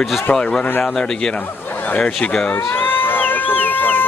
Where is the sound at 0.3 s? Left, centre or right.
Centre.